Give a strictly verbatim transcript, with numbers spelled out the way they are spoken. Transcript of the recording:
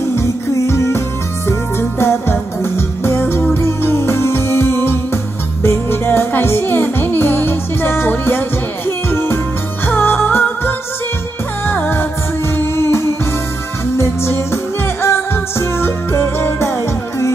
开，西装打扮为了你。感谢美女，谢谢鼓励，谢谢。热情的红手提来开。